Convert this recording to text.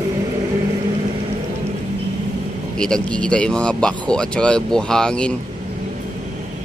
Kitang-kita yung mga bako at saka buhangin.